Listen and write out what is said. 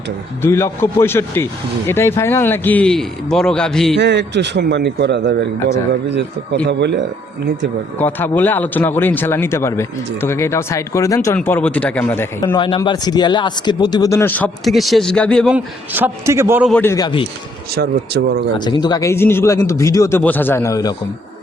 টাকা। 2,65,000। এটাই ফাইনাল নাকি বড় গাভী? হ্যাঁ, একটু সম্মানই করা যাবে আর কি, বড় গাভী যেহেতু কথা বলে নিতে পারবে। কথা বলে আলোচনা করে ইনশাল্লাহ নিতে পারবে। তো কাকা এটাও সাইড করে দেন, চলুন পরবর্তীটাকে আমরা দেখাই। 9 নাম্বার সিরিয়ালে আজকের প্রতিবেদনের সব থেকে শেষ গাভী এবং সব থেকে বড় বডির গাভী। সর্বোচ্চ বড় গাভী। আচ্ছা, কিন্তু কাকা এই জিনিসগুলো কিন্তু ভিডিওতে বোঝা যায় না ওই রকম।